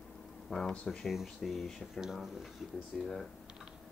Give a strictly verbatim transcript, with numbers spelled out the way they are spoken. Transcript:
I also changed the shifter knob, if you can see that.